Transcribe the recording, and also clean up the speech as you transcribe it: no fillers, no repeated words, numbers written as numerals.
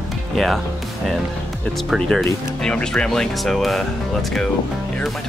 Yeah, and it's pretty dirty. Anyway, I'm just rambling, so let's go air my